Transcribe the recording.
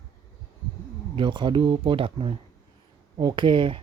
เดี๋ยวขอดู product หน่อย โอเค